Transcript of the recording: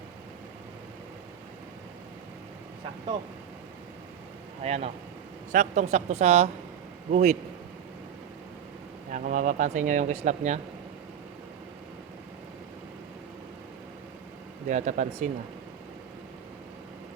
Sakto. Ayan o. Saktong sakto sa guhit. Ayan, kung mapapansin nyo yung kislap niya. Hindi ata pansin ah.